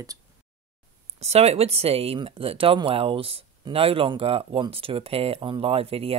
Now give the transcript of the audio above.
So it would seem that Don Wells no longer wants to appear on live video.